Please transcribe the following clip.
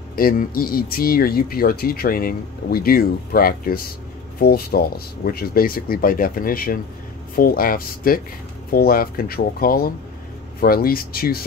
In EET or UPRT training, we do practice full stalls, which is basically by definition full aft stick, full aft control column for at least 2